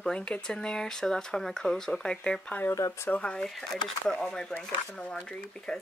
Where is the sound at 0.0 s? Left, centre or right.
Centre.